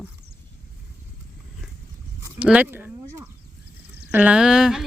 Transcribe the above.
Lấy.